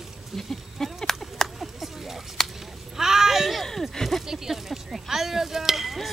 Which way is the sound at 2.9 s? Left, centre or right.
Centre.